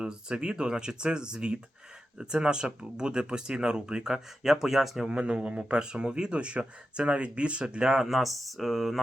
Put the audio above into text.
Це відео, значить, це звіт. Це наша буде постійна рубрика. Я пояснював в минулому першому відео, що це навіть більше для нас.